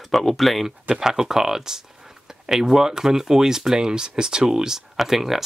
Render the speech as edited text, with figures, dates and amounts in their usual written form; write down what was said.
but will blame the pack of cards. A workman always blames his tools. I think that